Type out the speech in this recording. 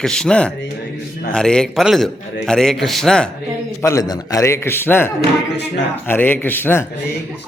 కృష్ణ హరే, పర్లేదు, హరే కృష్ణ, పర్లేదు అన్న. హరే కృష్ణ హరే కృష్ణ.